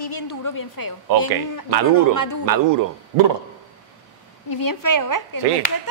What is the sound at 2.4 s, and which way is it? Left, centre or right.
Speech, right.